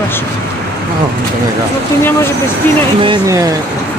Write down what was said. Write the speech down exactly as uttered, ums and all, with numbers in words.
No, Ti ne može bez pina i Meni je.